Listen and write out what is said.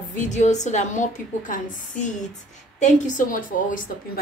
Videos so that more people can see it. Thank you so much for always stopping by.